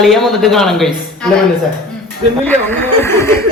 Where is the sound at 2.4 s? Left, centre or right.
Centre.